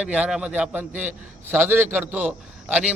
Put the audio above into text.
विहारामध्ये आपण ते साजरे करतो आणि.